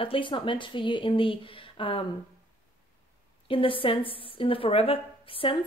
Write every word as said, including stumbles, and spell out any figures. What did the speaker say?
At least not meant for you in the, um, in the sense, in the forever sense.